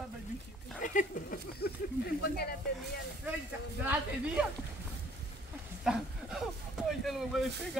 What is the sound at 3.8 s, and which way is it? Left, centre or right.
Speech, centre.